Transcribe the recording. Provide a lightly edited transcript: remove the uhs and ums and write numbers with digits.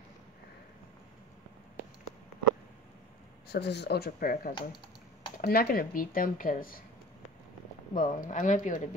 So this is Ultra Paracosm. I'm not gonna beat them because, well, I might be able to beat.